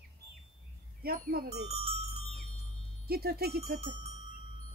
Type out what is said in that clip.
Yapma bebeğim. Git öte, git öte.